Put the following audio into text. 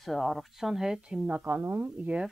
առողջության հետ հիմնականում եւ